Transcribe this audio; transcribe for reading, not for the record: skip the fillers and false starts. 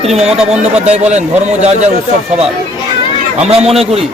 মমতা বন্দ্যোপাধ্যায় বলেন, ধর্ম যার যার, উৎসব সবার। আমরা মনে করি।